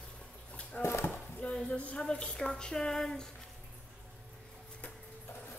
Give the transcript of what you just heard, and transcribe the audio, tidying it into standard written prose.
Does this have instructions?